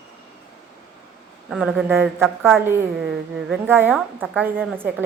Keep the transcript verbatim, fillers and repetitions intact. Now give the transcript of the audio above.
நம்மளுக்கு இந்த தக்காளி, வெங்காயம், தக்காளி தான் நம்ம சேர்க்கல.